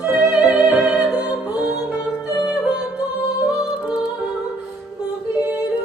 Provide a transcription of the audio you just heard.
Допомогти готова, Бог є.